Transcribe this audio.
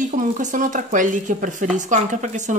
Comunque sono tra quelli che preferisco, anche perché sono